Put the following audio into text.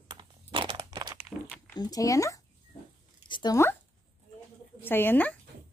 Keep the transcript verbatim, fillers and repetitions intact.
Mm, sa'yo na? Gusto mo? Sa'yo na?